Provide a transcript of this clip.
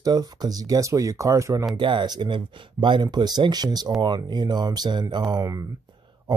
Stuff, because guess what? Your cars run on gas. And if Biden put sanctions on, you know what I'm saying, on